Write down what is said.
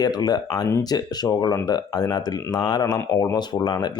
തിയേറ്ററിൽ 5 ഷോകളുണ്ട്. അതിനകത്തിൽ 4 എണ്ണം ഓൾമോസ്റ്റ് ഫുള്ളാണ്.